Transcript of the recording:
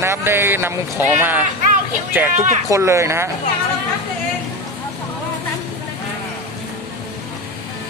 นะครับได้นำของมา แจกทุกๆคนเลยนะฮะ